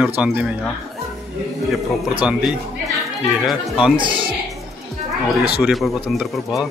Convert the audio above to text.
और चांदी में यहाँ ये प्रॉपर चांदी, ये है हंस और ये सूर्य प्रभा चंद्र प्रभा।